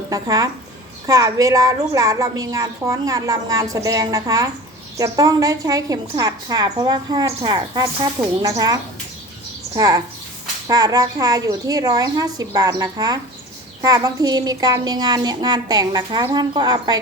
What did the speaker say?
นะคะ ค่ะเวลาลูกหลานเรามีงานฟ้อนงานรำงานแสดงนะคะ จะต้องได้ใช้เข็มขัดค่ะ เพราะว่าคาดค่ะคาดผ้าถุงนะคะ ค่ะ ค่ะราคาอยู่ที่150 บาทนะคะ ค่ะบางทีมีการมีงานเนี่ยงานแต่งนะคะ ท่านก็เอาไป